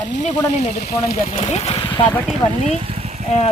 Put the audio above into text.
అన్నీ కూడా నేను ఎదుర్కోవడం జరిగింది. కాబట్టి ఇవన్నీ.